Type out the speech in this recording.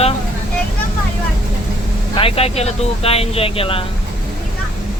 एकदम भारी वाटलं. काय काय केलं तू? काय एन्जॉय केला? मी का?